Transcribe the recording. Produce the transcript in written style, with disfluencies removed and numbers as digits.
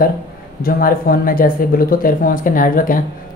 जो हमारे फ़ोन में जैसे ब्लूटूथ एयरफोन्स के नेटवर्क हैं।